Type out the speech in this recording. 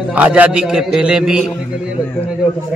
आज़ादी के पहले भी।